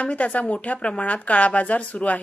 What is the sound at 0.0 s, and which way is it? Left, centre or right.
A woman's voice, left.